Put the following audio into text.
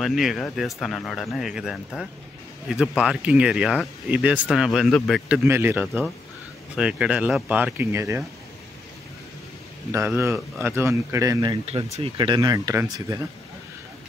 ಬನ್ನಿ ಈಗ ದೇವಸ್ಥಾನ ನೋಡೋಣ ಹೇಗಿದೆ ಅಂತ. ಇದು ಪಾರ್ಕಿಂಗ್ ಏರಿಯಾ. ಈ ದೇವಸ್ಥಾನ ಬಂದು ಬೆಟ್ಟದ ಮೇಲಿರೋದು. ಸೊ ಈ ಕಡೆ ಎಲ್ಲ ಪಾರ್ಕಿಂಗ್ ಏರಿಯಾ. ಅದು ಒಂದು ಕಡೆಯಿಂದ ಎಂಟ್ರೆನ್ಸ್, ಈ ಕಡೆನೂ ಎಂಟ್ರೆನ್ಸ್ ಇದೆ.